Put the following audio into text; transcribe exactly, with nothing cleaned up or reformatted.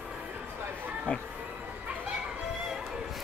Bom.